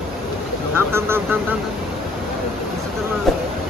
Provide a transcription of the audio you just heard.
थांब थांब थांब थांब थांब थांब. कसं करणार?